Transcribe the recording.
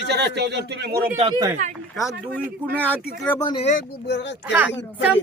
रस्त्यावर जर तुम्ही मुरम टाकताय का दुई कुणी अतिक्रमण हे रस्त्याला.